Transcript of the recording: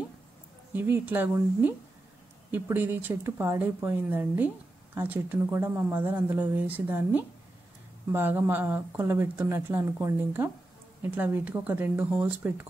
ఇవి ఇట్లాగుండి ఇప్పుడు ఇది చెట్టు పాడైపోయిందండి. ఆ చెట్టును కూడా మా మదర్ అందులో వేసి దాన్ని బాగా కొల్లబెడుతున్నట్లు అనుకోండి. ఇంకా ఇట్లా వీటికి ఒక 2 హోల్స్ పెట్టుకు.